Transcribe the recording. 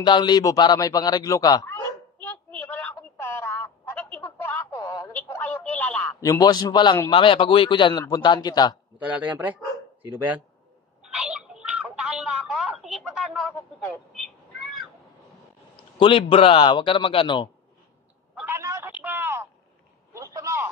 100,000 para may pangareglo ka. Ay, excuse me, wala akong pera. Taga Cebu po ako. Hindi ko kayo kilala. Yung boses mo pa lang, mamaya pag uwi ko dyan, puntahan kita. Punta natin yan, pre. Sino ba yan? Puntahan mo ako? Sige, puntahan mo ako sa Cebu. Kulibra, wag ka na mag-ano. Puntahan mo ako sa Cebu. Gusto mo?